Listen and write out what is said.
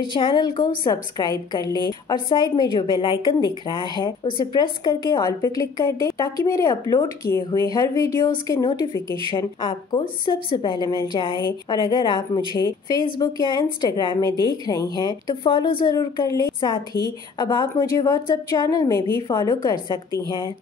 Channel को subscribe कर ले और साइड में जो बेल आइकन दिख रहा है उसे प्रेस करके ऑल पे क्लिक कर दे ताकि मेरे अपलोड किए हुए हर वीडियोस के नोटिफिकेशन आपको सबसे पहले मिल जाए। और अगर आप मुझे फेसबुक या इंस्टाग्राम में देख रही हैं तो फॉलो जरूर कर ले। साथ ही अब आप मुझे व्हाट्सएप चैनल में भी फॉलो कर सकती हैं।